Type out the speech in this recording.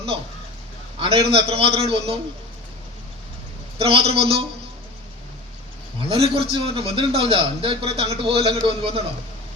വന്നോ? അണയിരുന്ന് എത്രമാത്രം വന്നു? എത്രമാത്രം വന്നു? വളരെ കുറച്ച് മാത്രം വന്നിട്ടുണ്ടാവില്ല. എന്റെ അഭിപ്രായത്തിൽ അങ്ങോട്ട് പോകല, അങ്ങോട്ട് വന്നണോ?